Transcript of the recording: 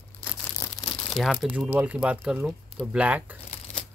यहाँ पे jute ball की बात कर लूँ तो ब्लैक।